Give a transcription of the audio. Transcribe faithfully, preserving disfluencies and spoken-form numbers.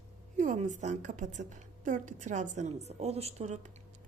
Yuvamızdan kapatıp dörtlü trabzanımızı oluşturup.